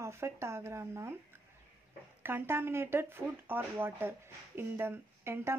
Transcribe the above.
Affect ஆகுறான்னா contaminated food R water. இந்த.